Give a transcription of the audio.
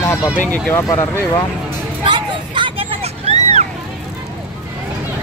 A Papingui que va para arriba.